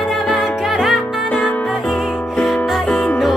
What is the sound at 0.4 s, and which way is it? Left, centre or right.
Music, centre.